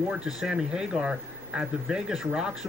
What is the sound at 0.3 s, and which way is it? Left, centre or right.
Speech, centre.